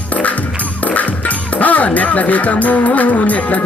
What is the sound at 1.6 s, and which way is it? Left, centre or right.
Music, left.